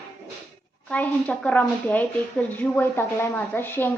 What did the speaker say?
काय ह्यांच्या करामध्ये आहे ते एक तर जीव वैतागलाय माझा. शेंगा.